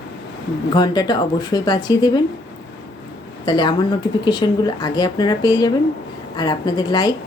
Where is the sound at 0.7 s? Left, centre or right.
Centre.